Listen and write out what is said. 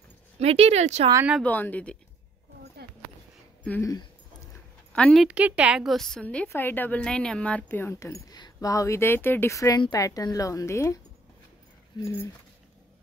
Material చాలా బాగుంది ఇది. అన్నిటికీ ట్యాగ్ వస్తుంది. 599 MRP ఉంటుంది. వావ్, ఇదైతే డిఫరెంట్ ప్యాటర్న్లో ఉంది.